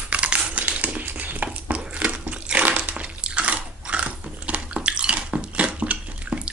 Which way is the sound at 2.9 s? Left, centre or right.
Right.